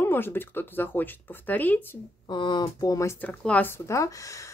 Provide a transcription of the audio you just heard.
Может быть, кто-то захочет повторить по мастер-классу, да.